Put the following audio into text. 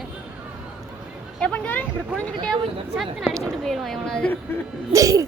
எப்ப இப்படி குனிஞ்சுக்கிட்டே போய் சத்துன்னு அடிச்சு விட்டு போயிடுவான் எவனாவது.